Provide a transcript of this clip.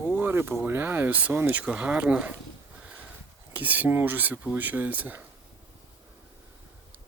Гори, погуляю, сонечко, гарно. Якийсь фільм ужасів виходить.